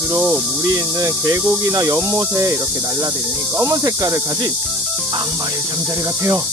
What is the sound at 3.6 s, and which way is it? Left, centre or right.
Speech, right.